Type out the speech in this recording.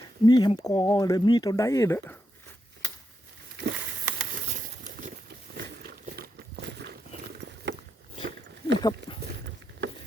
มีแหมกอเลย มีเต้าใดเด้อ นี่ครับ